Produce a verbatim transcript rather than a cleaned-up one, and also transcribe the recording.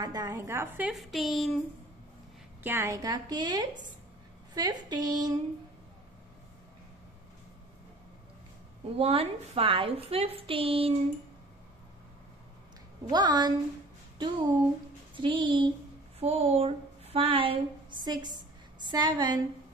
आएगा fifteen. क्या आएगा kids? Fifteen. One five fifteen. One two three four five six seven.